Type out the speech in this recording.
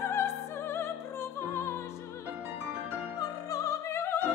Ce breuvage. Romeo.